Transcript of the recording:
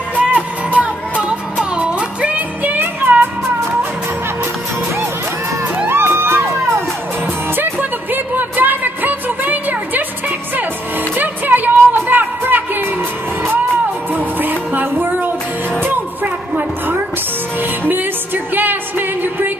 Drinking up. Check with the people of Diamond, Pennsylvania, or just Texas. They'll tell you all about fracking. Oh, don't frack my world. Don't frack my parks. Mr. Gasman, you're breaking.